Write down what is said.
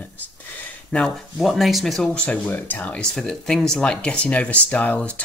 Now, what Nasmyth also worked out is for the things like getting over stiles,